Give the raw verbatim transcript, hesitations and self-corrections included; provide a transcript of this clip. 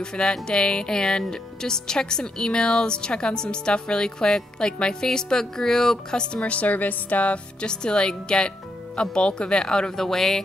For that day and just check some emails, check on some stuff really quick, like my Facebook group, customer service stuff, just to like get a bulk of it out of the way.